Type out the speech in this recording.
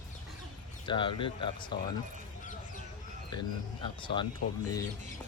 จารึกอักษร เป็นอักษรพรหมี